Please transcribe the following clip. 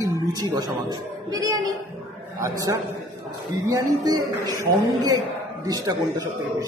লুচি কষা মাংস? বিরিয়ানি। আচ্ছা, বিরিয়ানিতে সঙ্গে ডিশটা কোনটা সব থেকে বেশি?